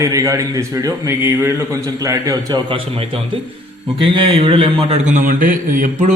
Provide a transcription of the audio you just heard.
Regarding this video. మీకు ఈ వీడియోలో కొంచెం క్లారిటీ వచ్చే అవకాశం అయితే ఉంది. ముఖ్యంగా ఈ వీడియోలో ఏం మాట్లాడుకుందామంటే, ఎప్పుడు